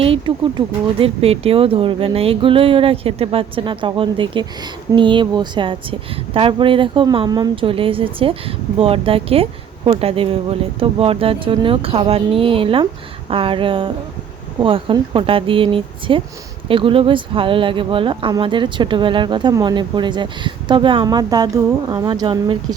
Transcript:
এইটুকুটুকু ওদের পেটেও ধরবে না, এগুলোই ওরা খেতে পাচ্ছে না, তখন থেকে নিয়ে বসে আছে। তারপরে দেখো মাম্মাম চলে এসেছে বরদাকে ফোঁটা দেবে বলে, তো বরদার জন্যেও খাবার নিয়ে এলাম, আর ও এখন ফোঁটা দিয়ে নিচ্ছে। এগুলো বেশ ভালো লাগে বলো, আমাদের ছোটোবেলার কথা মনে পড়ে যায়। তবে আমার দাদু আমার জন্মের কিছু